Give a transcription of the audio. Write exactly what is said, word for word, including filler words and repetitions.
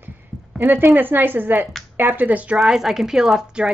And the thing that's nice is that after this dries, I can peel off the dry